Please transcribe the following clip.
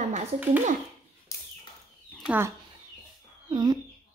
Mã số 9 nè. Rồi. Ừ.